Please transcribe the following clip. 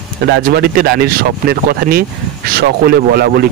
রাজবাড়িতে রানীর স্বপ্নের কথা নিয়ে সকলে বলাবলি।